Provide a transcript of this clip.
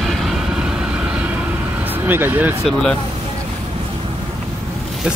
Se me cayera el celular.